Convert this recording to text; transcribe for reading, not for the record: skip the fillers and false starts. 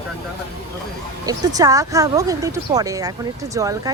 একটু চা খাবো কিন্তু একটু পরে, এখন একটু জল খাই।